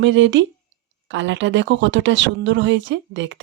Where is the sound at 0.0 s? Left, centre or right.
Right.